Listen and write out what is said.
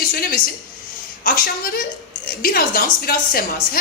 söylemesin. Akşamları biraz dans, biraz sema.